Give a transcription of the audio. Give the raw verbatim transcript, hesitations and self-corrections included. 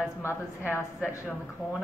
Mother's house is actually on the corner.